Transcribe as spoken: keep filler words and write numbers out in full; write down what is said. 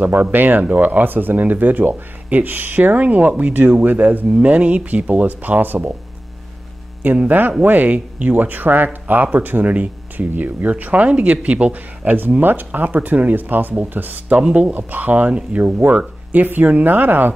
Of our band or us as an individual. It's sharing what we do with as many people as possible. In that way, you attract opportunity to you. You're trying to give people as much opportunity as possible to stumble upon your work. If you're not out